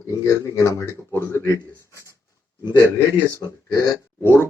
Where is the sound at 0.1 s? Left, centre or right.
Left.